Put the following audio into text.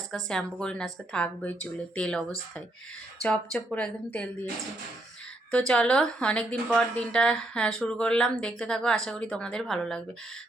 আজকে শ্যাম্পু করি না, আজকে থাকবে চুলে তেল অবস্থায়, চপচপ করে একদম তেল দিয়েছি। তো চলো অনেক দিন পর দিনটা শুরু করলাম, দেখতে থাকো, আশা করি তোমাদের ভালো লাগবে।